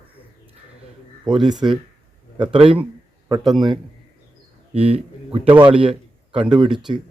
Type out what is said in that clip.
Police എത്രയും പെട്ടെന്ന് ഈ കുറ്റവാളിയെ കണ്ടുപിടിച്ച്.